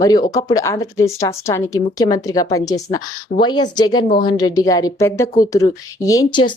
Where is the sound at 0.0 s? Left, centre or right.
Centre.